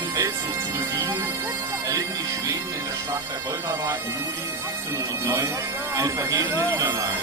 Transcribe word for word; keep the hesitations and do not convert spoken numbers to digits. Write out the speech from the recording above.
Feldzug zu besiegen, erlitten die Schweden in der Schlacht bei Poltawa im Juli siebzehnhundertneun eine verheerende Niederlage.